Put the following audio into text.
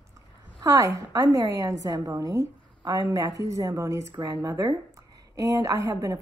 Hi, I'm Marianne Zamboni. I'm Matthew Zamboni's grandmother, and I have been a